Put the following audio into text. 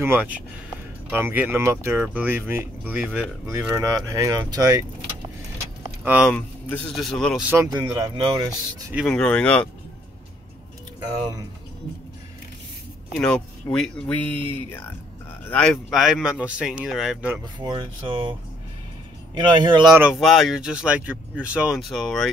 Much. But I'm getting them up there, believe it or not, hang on tight. This is just a little something that I've noticed, even growing up. You know, I'm not no saint either. I've done it before, so, you know, I hear a lot of, wow, you're just like your so-and-so, right?